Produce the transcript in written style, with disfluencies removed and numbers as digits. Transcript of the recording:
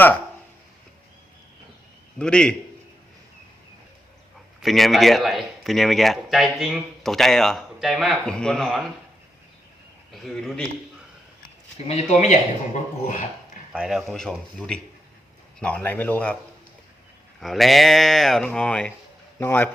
ดูดิ เป็นไงเมื่อกี้ ไหล เป็นไงเมื่อกี้ ตกใจจริง ตกใจเหรอ ตกใจมากผมกลัวหนอนคือดูดิ ถึงมันจะตัวไม่ใหญ่แต่ผมก็กลัว ไปแล้วคุณผู้ชม ดูดิ หนอนอะไรไม่รู้ครับ เอาแล้วน้องออย น้องออย